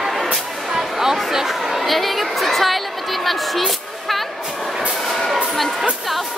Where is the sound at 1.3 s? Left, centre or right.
Centre.